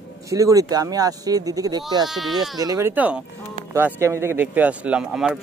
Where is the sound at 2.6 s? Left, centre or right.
Centre.